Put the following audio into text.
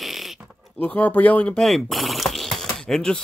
Luke Harper yelling in pain. And just